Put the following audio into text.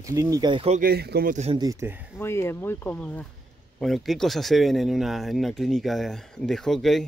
Clínica de hockey, ¿cómo te sentiste? Muy bien, muy cómoda. Bueno, ¿qué cosas se ven en una clínica de hockey?